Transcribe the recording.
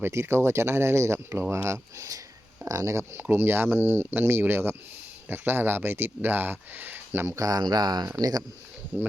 ไปติดเขาก็จะได้เลยครับเพราะว่า นะครับกลุ่มยามันมีอยู่แล้วครับ รักษาราไปติดรา นำคางราเนี่ยครับ